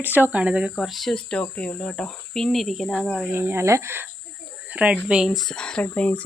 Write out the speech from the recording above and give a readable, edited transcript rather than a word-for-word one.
സ്റ്റോക്കാണ് ഇതൊക്കെ, കുറച്ച് സ്റ്റോക്കേ ഉള്ളൂ കേട്ടോ. പിന്നെ ഇരിക്കുന്നതെന്ന് പറഞ്ഞു കഴിഞ്ഞാൽ റെഡ് വെയിൻസ്.